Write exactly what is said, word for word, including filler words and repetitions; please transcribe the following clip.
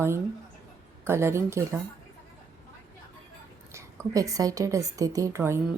Drawing colouring केलं. खूप excited असते ती ड्रॉइंग.